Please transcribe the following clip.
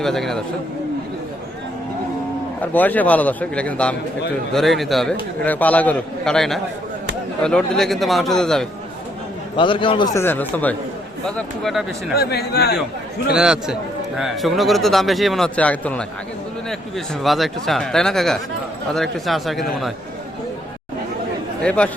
বেচা কিনা দর্শক। আর বয়সে ভালো দর্শক, এটা কিন্তু দাম একটু ধরেই নিতে হবে। এটা পালা গরু, কাটাই না, তবে লোড দিলে কিন্তু মাংস তো যাবে। বাজার কেমন বুঝতেছেন রস্তম ভাই? বাজার খুব একটা বেশি না, মিডিয়াম। কিনা যাচ্ছে। হ্যাঁ। শুকনো করে তো দাম বেশি মনে হচ্ছে আগের তুলনায়। আগের তুলনায় একটু বেশি। বাজার একটু ছাড়, তাই না কাকা? বাজার একটু ছাড় ছাড় কিন্তু মনে হয়। এই পাশে।